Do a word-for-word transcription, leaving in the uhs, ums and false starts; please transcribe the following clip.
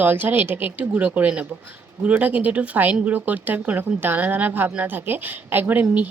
জল ছাড়া এটাকে একটু গুঁড়ো করে নেব। গুঁড়োটা কিন্তু একটু ফাইন গুঁড়ো করতে হবে, কোনোরকম দানা দানা ভাব না থাকে, একবারে মিহি।